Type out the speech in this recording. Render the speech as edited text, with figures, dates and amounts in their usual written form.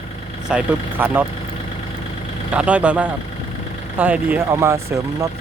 ใส่ปุ๊บขาดน็อต ขาดน้อยบ่อยมากครับ ถ้าให้ดีเอามาเสริมน็อต